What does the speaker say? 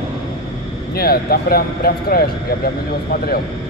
Нет, там прям в краешек, я прям на него смотрел.